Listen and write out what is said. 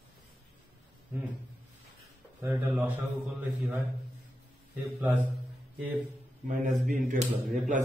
তাহলে এটা লসাগু করলে কি হয়? A plus A minus B into A plus B, A plus.